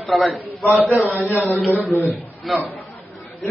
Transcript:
Travail. Non.